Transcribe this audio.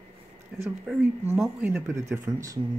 There's a very minor bit of difference, and